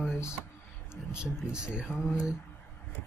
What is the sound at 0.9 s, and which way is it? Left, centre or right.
Speech, centre.